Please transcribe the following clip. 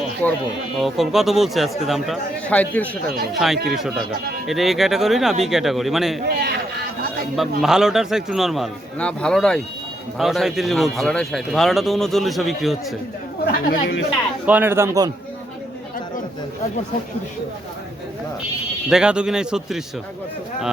করবো। ও, কত বলছে আজকে দামটা? 3700 টাকা বলছে। 3700 টাকা। এটা এ ক্যাটাগরি না বি ক্যাটাগরি? মানে ভালোটার চেয়ে একটু নর্মাল? না, ভালোটাই। তাও 37 বলছে। ভালোটাই 37। ভালোটা তো 3900 বিক্রি হচ্ছে। কনের দাম কোন? দেখা তো কি নাই 3600।